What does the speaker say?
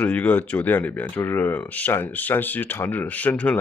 是一个酒店里边，就是山西长治深春。